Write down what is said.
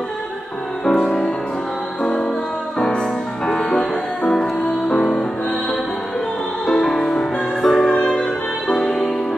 Never hurt to talk.